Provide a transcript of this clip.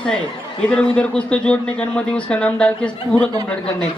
है, इधर उधर कुछ तो जोड़ने का, मध्ये उसका नाम डाल के पूरा कंप्लीट करने का।